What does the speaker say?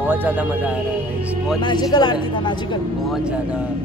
बहुत ज़्यादा मज़ा आ रहा है गाइस, बहुत मैजिकल आरती था, मैजिकल बहुत ज़्यादा।